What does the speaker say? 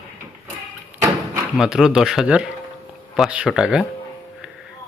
মাত্র 10,500 টাকা।